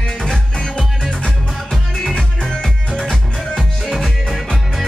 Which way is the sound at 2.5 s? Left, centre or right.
Left.